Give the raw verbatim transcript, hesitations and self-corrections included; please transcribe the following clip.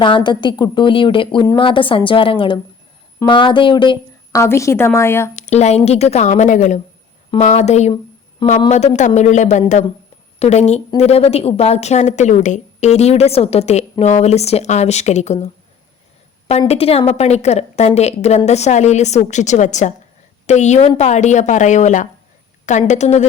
ഭ്രാന്തത്തി കുട്ടൂലിയുടെ ഉന്മാദ സഞ്ചാരങ്ങളും മാതയുടെ അവിഹിതമായ ലൈംഗിക കാമനകളും മാതയും മമ്മദും തമ്മിലുള്ള ബന്ധം തുടങ്ങി നിരവധി ഉപാഖ്യാനത്തിലൂടെ എരിയുടെ സ്വത്വത്തെ നോവലിസ്റ്റ് ആവിഷ്കരിക്കുന്നു. പണ്ഡിറ്റ് രാമപ്പണിക്കർ തന്റെ ഗ്രന്ഥശാലയിൽ സൂക്ഷിച്ചു വച്ച തെയ്യോൻ പാടിയ പറയോല കണ്ടെത്തുന്നതിന്.